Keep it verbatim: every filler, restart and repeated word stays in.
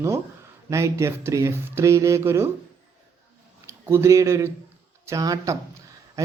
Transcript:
Knight F three. F ത്രീയിലേക്കൊരു കുതിരയുടെ ഒരു ചാട്ടം.